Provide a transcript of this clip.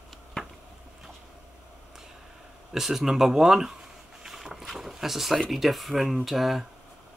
This is number 1. Has a slightly different